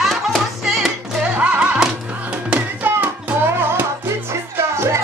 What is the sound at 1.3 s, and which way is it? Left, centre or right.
Music, right.